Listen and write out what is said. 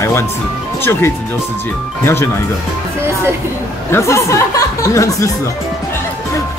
万次就可以拯救世界。你要选哪一个？吃屎！你要吃屎？你喜欢吃屎哦？